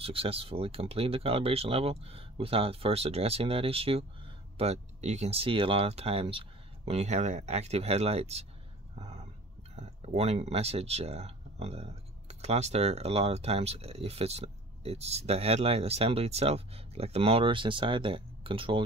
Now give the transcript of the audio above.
Successfully complete the calibration level without first addressing that issue. But you can see a lot of times when you have active headlights warning message on the cluster, a lot of times if it's the headlight assembly itself, like the motors inside that control.